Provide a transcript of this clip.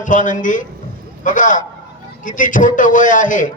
स्वानंदी. बघा किती छोट वय आहे.